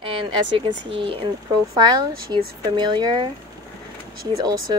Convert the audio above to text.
And as you can see in the profile, she is familiar. She's also